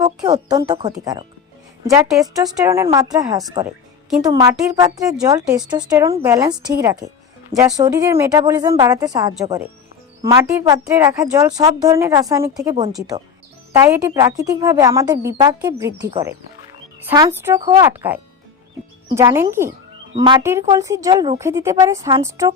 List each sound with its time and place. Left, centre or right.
0.7 s a woman's voice: centre